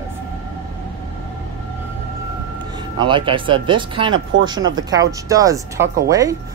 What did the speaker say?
Now, like I said, this kind of portion of the couch does tuck away.